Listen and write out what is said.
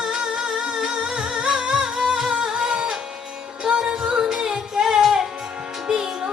তোর মনে কে দিল।